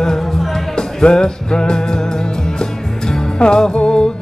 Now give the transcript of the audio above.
Best friend, I'll hold.